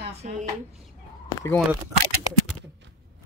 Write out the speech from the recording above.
Sí. Y como.